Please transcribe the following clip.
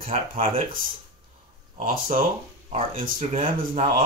Cat Products. Also, our Instagram is now